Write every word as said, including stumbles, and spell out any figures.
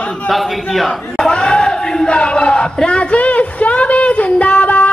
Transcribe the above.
दाखिल किया। राजेश चौबे जिंदाबाद।